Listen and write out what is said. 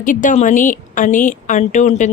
తగ్గిద్దామని అని అంటూ ఉంటుంది.